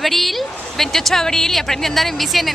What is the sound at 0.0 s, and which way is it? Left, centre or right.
Speech, centre.